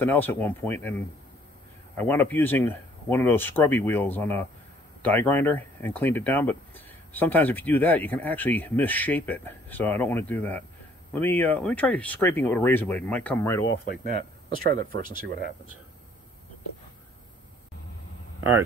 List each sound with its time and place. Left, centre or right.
0.0 s speech: centre
14.0 s speech: right